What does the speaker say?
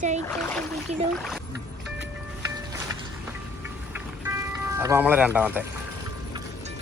അപ്പോൾ നമ്മളെ രണ്ടാമത്തെ.